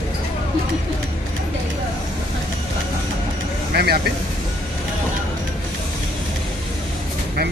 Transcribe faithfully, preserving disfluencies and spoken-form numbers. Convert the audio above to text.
Ma'am यहाँ पे। Ma'am.